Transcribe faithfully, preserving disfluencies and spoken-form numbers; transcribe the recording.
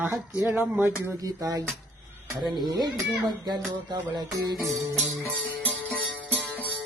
ಕೇಳಮ್ಮ ಜೋಗಿ ತಾಯಿ, ಹರನೇ ಇದು ಮಗ್ಗ ಲೋಕ ಒಳಗೆ.